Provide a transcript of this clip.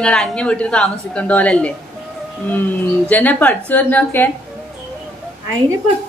നിങ്ങൾ അന്യ വീട്ടിൽ താമസിക്കണ്ടോലല്ലേ? ജനെ പഠിച്ചു വരുന്നൊക്കെ. അതിനിപ്പോ.